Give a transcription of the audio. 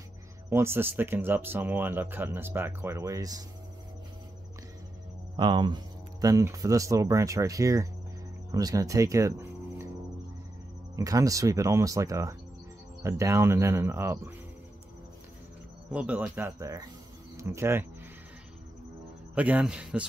Once this thickens up some, we'll end up cutting this back quite a ways. Then for this little branch right here, I'm just going to take it and kind of sweep it almost like a down and then an up. A little bit like that there. Okay. Again, this